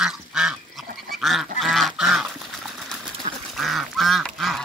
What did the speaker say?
(no speech)